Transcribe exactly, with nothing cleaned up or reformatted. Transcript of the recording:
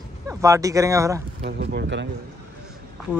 Party करेंगे फिर। फिर फिर करेंगे।